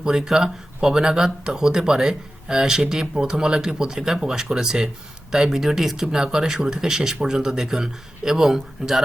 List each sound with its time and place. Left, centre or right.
0.0 s speech: centre